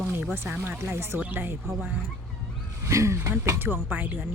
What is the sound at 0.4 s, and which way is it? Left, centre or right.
Speech, right.